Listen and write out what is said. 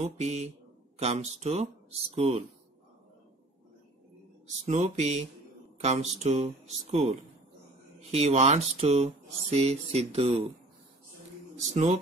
Snoopy comes to school. Snoopy comes to school. He wants to see Siddhu. Snoopy.